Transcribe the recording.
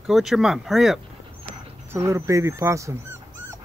Go with your mom. Hurry up. It's a little baby possum.